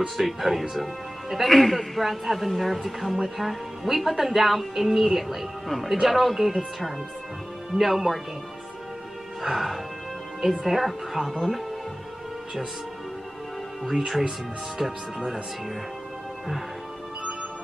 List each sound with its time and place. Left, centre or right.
0.2 s a woman's voice: centre
9.4 s a woman's voice: centre
13.8 s a woman's voice: centre